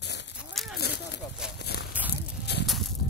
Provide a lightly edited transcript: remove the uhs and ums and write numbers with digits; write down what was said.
Oh yeah, I never thought about that.